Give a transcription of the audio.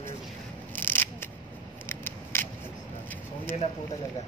So, yan na po talaga.